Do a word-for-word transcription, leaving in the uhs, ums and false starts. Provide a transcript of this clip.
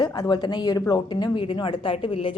അതുപോലെ തന്നെ ഈ ഒരു പ്ലോട്ടിനും വീടിനും അടുത്തായിട്ട് വില്ലേജ്.